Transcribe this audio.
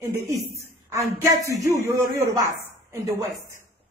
In the East and get to you, Yorubas, in the West.